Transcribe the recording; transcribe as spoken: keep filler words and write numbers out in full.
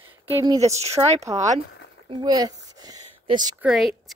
Gave me this tripod with this great, it's